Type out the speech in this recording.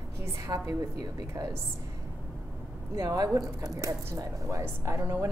He's happy with you because, no, I wouldn't have come here tonight otherwise. I don't know when.